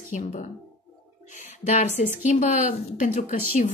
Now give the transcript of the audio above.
Schimbă. Dar se schimbă pentru că și